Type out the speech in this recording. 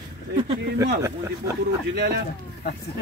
Deci e mal, unde buturugile alea.